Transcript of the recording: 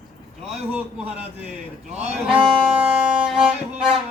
জয় হোক মহারাজের জয় হোক, জয় হোক।